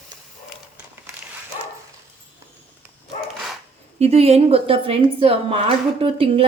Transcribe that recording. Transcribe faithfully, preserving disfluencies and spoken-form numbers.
ಇದು ಏನು ಗೊತ್ತಾ ಫ್ರೆಂಡ್ಸ್, ಮಾಡಿಬಿಟ್ಟು ತಿಂಗಳ.